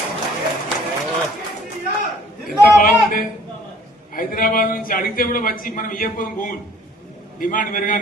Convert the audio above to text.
ఎంత బాగుంటే హైదరాబాద్ నుంచి అడిగితే కూడా వచ్చి మనం ఇయ్యకపోదాం భూములు, డిమాండ్ పెరగాలి.